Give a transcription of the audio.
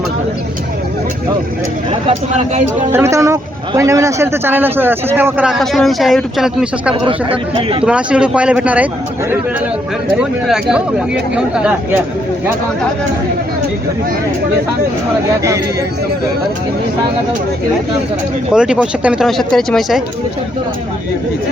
हो. नका तुम्हाला काहीच तर मित्रांनो, कोणी नवीन असेल तर चॅनलला सबस्क्राईब करा. आकाश सूर्यवंशी या यूट्यूब चॅनल तुम्ही सबस्क्राईब करू शकता. तुम्हाला असे व्हिडिओ पाहायला भेटणार आहेत. घ्या, घ्या काम करा. मी सांगतो तुम्हाला, घ्या काम. मी सांगा, काम करा. क्वालिटी पाहू शकता मित्रांनो, शेतकऱ्याची म्हैस आहे.